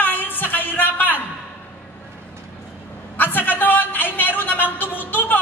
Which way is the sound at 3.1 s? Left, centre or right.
Left.